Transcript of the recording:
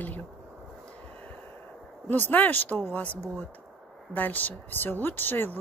Но знаю, что у вас будет дальше все лучше и лучше.